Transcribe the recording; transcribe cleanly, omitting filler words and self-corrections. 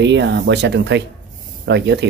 Bonsai Trường Thi. Rồi giới thiệu.